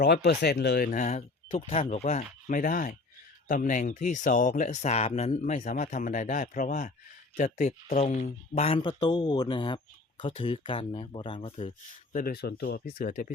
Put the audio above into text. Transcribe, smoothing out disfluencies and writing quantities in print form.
100%เลยนะทุกท่านบอกว่าไม่ได้ ตำแหน่งที่2และ3นั้นไม่สามารถทำบันไดได้ เพราะว่าจะติดตรงบานประตูนะครับเขาถือกันนะโบราณเขาถือแต่โดยส่วนตัวพี่เสือจะ